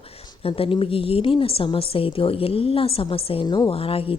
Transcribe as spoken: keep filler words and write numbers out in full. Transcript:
ಅಂತ ನಿಮಗೆ ಏನೇನು ಸಮಸ್ಯೆ ಇದೆಯೋ ಎಲ್ಲ ಸಮಸ್ಯೆಯನ್ನು ವಾರಾಹಿ.